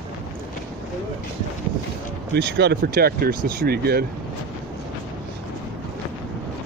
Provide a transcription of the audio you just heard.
At least you got a protector, so this should be good.